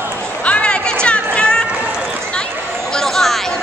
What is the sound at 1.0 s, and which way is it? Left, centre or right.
Chatter, centre.